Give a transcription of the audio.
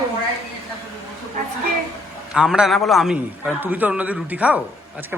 আজকে আমরা না বলো আমি, কারণ তুমি তো অন্যদের রুটি খাও আজকে।